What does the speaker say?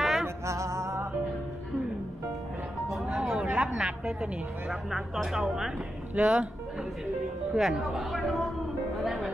โอ้รับหนักเลยตัวนี้ รับหนักต่อเต่าไหม เหรอเพื่อน